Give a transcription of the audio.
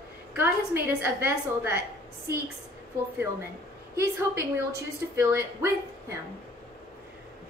God has made us a vessel that seeks fulfillment. He is hoping we will choose to fill it with Him.